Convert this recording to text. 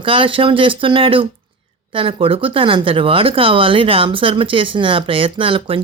కాలక్షేపం చేస్తున్నాడు. తన కొడుకు తనంతటి వాడు కావాలని రామశర్మ చేసిన ప్రయత్నాలు.